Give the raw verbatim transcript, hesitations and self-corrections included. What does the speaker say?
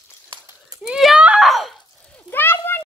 Yeah! That one.